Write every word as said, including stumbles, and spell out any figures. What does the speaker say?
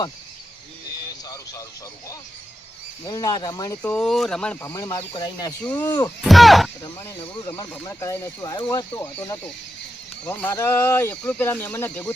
એ સારું સારું સારું હો. ના, રમણ તો રમણ ભમણ મારું કરાવી નાખ્યું. રમણે નવરું રમણ ભમણ કરાવી નાખ્યું. આવ્યો હતો હતો નતો. હવે મારે એકલું પેલા મહેમાનને ભેગું.